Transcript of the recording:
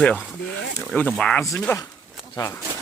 여기도 많습니다. 자.